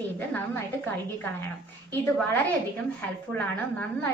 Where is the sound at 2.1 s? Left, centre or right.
Centre.